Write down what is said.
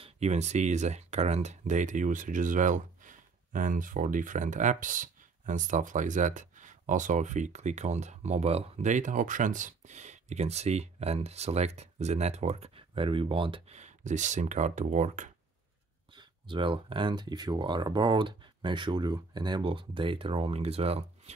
Even see the current data usage as well, and for different apps and stuff like that. Also, if we click on mobile data options, you can see and select the network where we want this SIM card to work as well. And if you are abroad, make sure you enable data roaming as well.